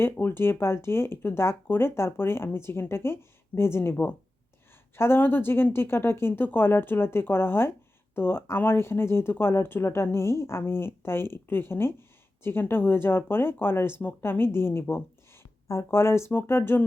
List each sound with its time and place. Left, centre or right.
0.0 s speech: left